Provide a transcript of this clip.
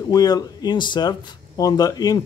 We'll insert on the